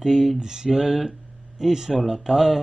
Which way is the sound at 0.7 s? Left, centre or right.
Centre.